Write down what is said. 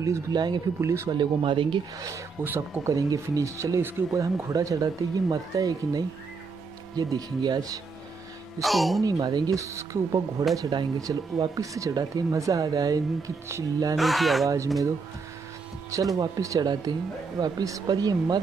Police बुलाएंगे, फिर police वाले को मारेंगे, वो सबको करेंगे फिनिश। चलो इसके ऊपर हम घोड़ा चढ़ाते हैं, ये मरता है कि नहीं ये देखेंगे आज। इसको यूँ नहीं मारेंगे, इसके ऊपर घोड़ा चढ़ाएंगे। चलो वापस से चढ़ाते हैं, मज़ा आ रहा है इनकी चिल्लाने की आवाज़ में तो। चलो वापस चढ़ाते हैं वापस, पर ये मर।